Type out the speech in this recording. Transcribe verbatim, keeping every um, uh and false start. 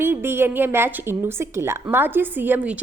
DNA match ಇನ್ನೂ ಸಿಕ್ಕಿಲ್ಲ. ಮಾಜಿ ಸಿಎಂ.